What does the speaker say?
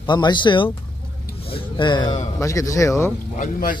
밥 맛있어요? 예, 맛있게 드세요. 아주 맛있.